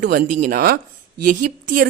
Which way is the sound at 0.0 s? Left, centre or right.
Right.